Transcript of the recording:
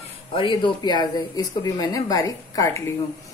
और ये 2 प्याज है, इसको भी मैंने बारीक काट ली हूँ।